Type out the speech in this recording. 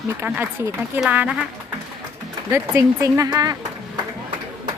มีการอัดฉีดนักกีฬานะคะ เลิศจริง ๆ นะคะ